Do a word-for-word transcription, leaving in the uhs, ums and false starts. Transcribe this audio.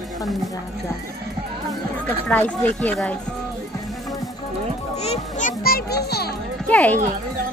पंद्रह हजार। इसका प्राइस देखिए गाइस। क्या है ये?